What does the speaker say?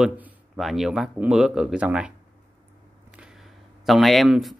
Và nhiều bác cũng mơ ước ở cái dòng này. Dòng này em.